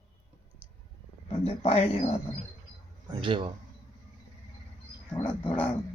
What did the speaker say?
पण ते पाहिजे मात्र. जी बाबा. थोडा थोडा.